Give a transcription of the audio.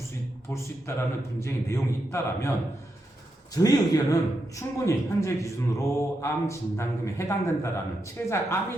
볼 수 있다라는 분쟁의 내용이 있다라면 저희 의견은 충분히 현재 기준으로 암 진단금에 해당된다라는 췌장암이.